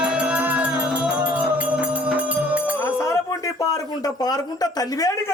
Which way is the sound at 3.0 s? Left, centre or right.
Left.